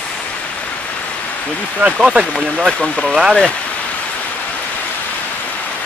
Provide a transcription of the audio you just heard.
Ho visto una cosa che voglio andare a controllare.